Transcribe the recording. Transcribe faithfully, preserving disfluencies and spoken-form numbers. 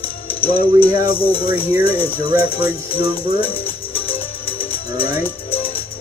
What we have over here is the reference number. All right.